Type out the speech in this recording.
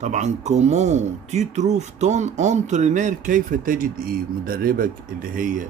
طبعا comment tu trouves ton entraîneur، كيف تجد إيه مدربك اللي هي.